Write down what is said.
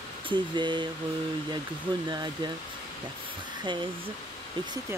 Thé vert, il y a grenade, il y a fraise, etc.